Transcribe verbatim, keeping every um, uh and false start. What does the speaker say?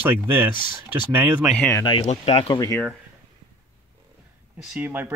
Like this, just manually with my hand. I look back over here. You see my